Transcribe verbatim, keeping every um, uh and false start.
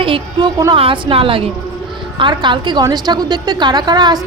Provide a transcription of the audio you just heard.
একটুও কোনো আঁচ না লাগে। আর কালকে গণেশ ঠাকুর দেখতে কারা কারা আসছে?